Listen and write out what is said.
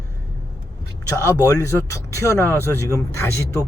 저 멀리서 툭 튀어나와서 지금 다시 또.